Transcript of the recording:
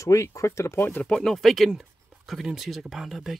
Sweet, quick to the point, no faking. Cooking them seeds like a pound of bacon.